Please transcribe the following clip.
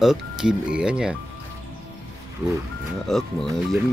Ớt chim ỉa nha. Ớt mà giống.